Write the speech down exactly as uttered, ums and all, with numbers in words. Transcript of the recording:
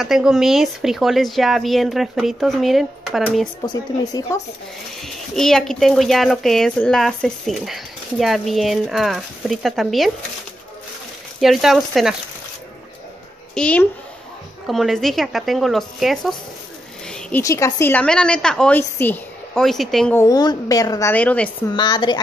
Tengo mis frijoles ya bien refritos, miren, para mi esposito y mis hijos. Y aquí tengo ya lo que es la cecina, ya bien uh, frita también. Y ahorita vamos a cenar. Y como les dije, acá tengo los quesos. Y chicas, sí, la mera neta, hoy sí. Hoy sí tengo un verdadero desmadre.